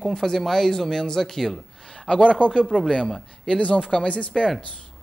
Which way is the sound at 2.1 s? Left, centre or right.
Left.